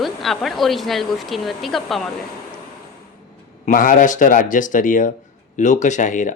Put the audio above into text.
आपण ओरिजिनल गोष्टींवरती गप्पा मारूया. महाराष्ट्र राज्यस्तरीय लोकशाहीर.